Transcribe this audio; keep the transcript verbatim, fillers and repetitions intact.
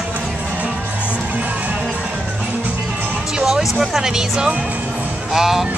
Do you always work on an easel? Uh,